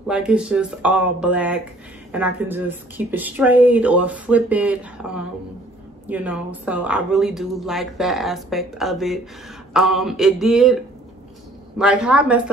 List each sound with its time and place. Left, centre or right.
0.0 s speech: centre
11.8 s speech: centre